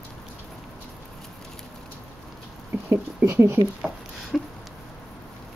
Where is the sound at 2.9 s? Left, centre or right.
Right.